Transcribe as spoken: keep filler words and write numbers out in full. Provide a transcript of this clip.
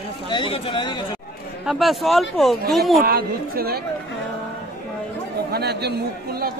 হ্যাঁ ব্যাস অল্প দু মুঠ। ধুচ্ছে দেখ, ওখানে একজন মুখ খুললা।